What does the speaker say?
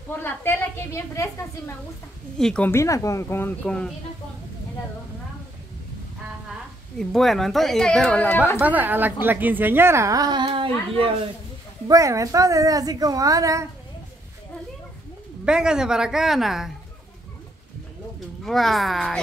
Por la tela que es bien fresca, sí me gusta. Y combina con el adornado. Ajá. Y bueno, entonces, pero vas a la quinceañera. Ay, Dios. Bueno, entonces así como Ana. Véngase para acá, Ana. Bye.